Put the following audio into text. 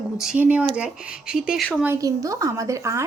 গুছিয়ে নেওয়া যায়, শীতের সময় কিন্তু আমাদের আর।